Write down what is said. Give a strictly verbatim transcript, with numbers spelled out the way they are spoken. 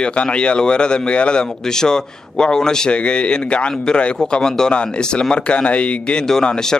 Yaqaan ciyaal weerada magaalada Muqdisho, wuxuuna sheegay in gacan bir ay ku qaban doonaan, islamarkaana ay geyn doonaan.